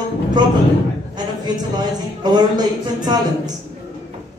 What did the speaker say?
Properly and of utilizing our latent talents.